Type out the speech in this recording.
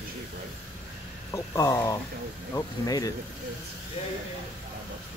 Cheap, right? Oh, he made it.